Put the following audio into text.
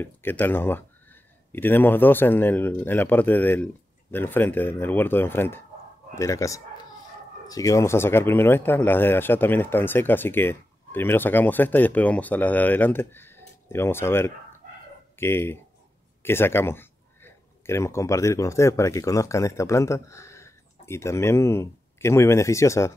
Qué tal nos va. Y tenemos dos en la parte del frente, en el huerto de enfrente de la casa. Así que vamos a sacar primero esta. Las de allá también están secas, así que primero sacamos esta y después vamos a las de adelante y vamos a ver qué sacamos. Queremos compartir con ustedes para que conozcan esta planta y también que es muy beneficiosa.